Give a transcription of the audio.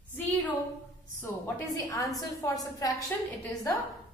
0. So what is the answer for subtraction? It is the